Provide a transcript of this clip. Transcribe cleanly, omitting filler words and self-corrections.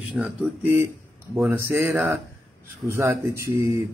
Krishna a tutti, buonasera, scusateci.